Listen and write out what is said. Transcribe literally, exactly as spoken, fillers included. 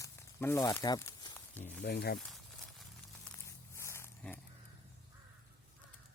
มันหลอดครับ นี่เบิ้งครับ